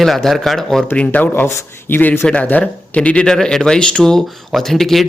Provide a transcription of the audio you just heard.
Aadhaar card or print out of e-verified Aadhaar. Candidate are advised to authenticate.